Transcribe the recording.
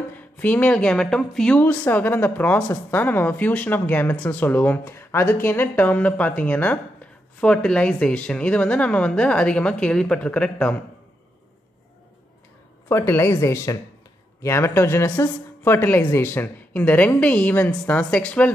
Female கேமெட்டும் fuse ஆகிற அந்த process தான் நம்ம ஃபியூஷன் ஆஃப் கேமெட்ஸ்னு சொல்லுவோம். அதுக்கு என்ன டேர்ம்னு பார்த்தீங்கன்னா ஃபர்டிலைசேஷன். இது வந்து நம்ம வந்து அதிகமாக கேள்விப்பட்டிருக்கிற term fertilisation. Gametogenesis, fertilisation, இந்த ரெண்டு ஈவெண்ட்ஸ் தான் செக்ஷுவல்.